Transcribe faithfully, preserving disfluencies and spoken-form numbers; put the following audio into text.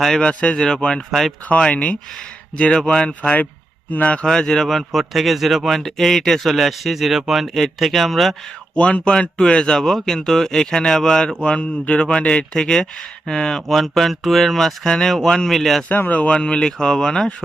Five আছে, zero point five খাওয়াইনি। Zero point five না খাওয়া zero point four থেকে জিরো পয়েন্ট এইটে চলে আসছি। Zero point eight থেকে আমরা one point two এ যাব, কিন্তু এখানে আবার one zero point eight থেকে one point two এর মাঝখানে ওয়ান মিলি আছে, আমরা ওয়ান মিলি খাওয়াবো না।